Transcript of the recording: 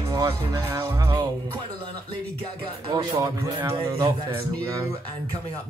Wiping it out at all. Quite a lineup. Lady Gaga, Was wiping it out in the loft area, new, and coming up.